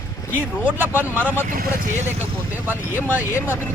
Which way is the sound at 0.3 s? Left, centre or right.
Right.